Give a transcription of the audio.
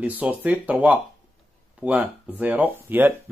Les sorties 3.0 ديال.